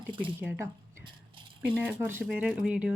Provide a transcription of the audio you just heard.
പിടിക്കുക കേട്ടോ. പിന്നെ കുറച്ച് പേര് വീഡിയോ.